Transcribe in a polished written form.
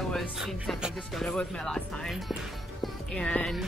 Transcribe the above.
I was in San Francisco. That was my last time. And